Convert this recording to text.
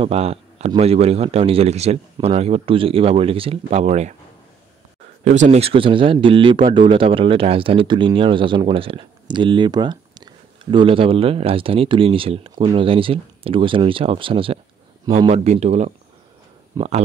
বা আত্মজীৱনীখন তেওঁ নিজে লিখিছিল। মনত ৰাখিব, তুজুক ই বাবৰি লিখিছিল বাবৰে। ইয়াৰ পিছত নেক্সট কুৱেশ্যন আছে, দিল্লীৰ পৰা দৌলতাবাদলৈ ৰাজধানী তুলি নিয়া ৰজাজন কোন আছিল? দিল্লীৰ পৰা দৌলতাবাদলৈ ৰাজধানী তুলি নিছিল কোন ৰজাই নিছিল? এইটো কুৱেশ্যন সুধিছে। অপশ্যন আছে মহম্মদ বিন তুগলক।